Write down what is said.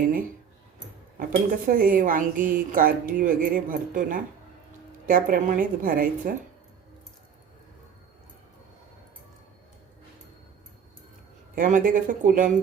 आपण कसं हे वांगी कारली वगैरे भरतो ना, त्याप्रमाणेच भरायचं. यामध्ये कसं कोलंबी.